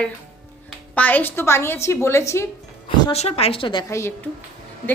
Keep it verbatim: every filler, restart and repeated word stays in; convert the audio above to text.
পায়েস তো বানিয়েছি বলেছি, সরষের পায়েসটা দেখাই একটু।